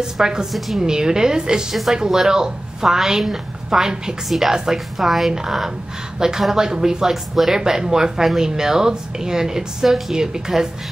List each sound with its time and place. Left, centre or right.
0.0 s a woman's voice: centre
1.7 s a woman's voice: centre